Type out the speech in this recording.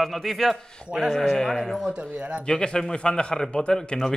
Las noticias. Jugarás una semana y luego te olvidarás. Yo que soy muy fan de Harry Potter, que no he